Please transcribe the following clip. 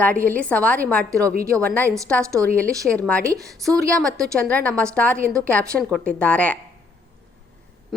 ಗಾಡಿಯಲ್ಲಿ ಸವಾರಿ ಮಾಡ್ತಿರೋ ವಿಡಿಯೋವನ್ನ ಇನ್ಸ್ಟಾ ಸ್ಟೋರಿಯಲ್ಲಿ ಶೇರ್ ಮಾಡಿ, ಸೂರ್ಯ ಮತ್ತು ಚಂದ್ರ ನಮ್ಮ ಸ್ಟಾರ್ ಎಂದು ಕ್ಯಾಪ್ಷನ್ ಕೊಟ್ಟಿದ್ದಾರೆ.